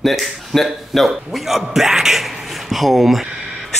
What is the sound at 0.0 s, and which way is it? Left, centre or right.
A man's voice, centre.